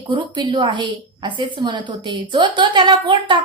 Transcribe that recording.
कुरूप पिल्लू आहे असेच म्हणत होते. जो तो त्याला बोट.